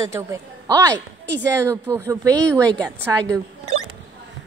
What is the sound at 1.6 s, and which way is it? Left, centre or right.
A woman's voice, centre.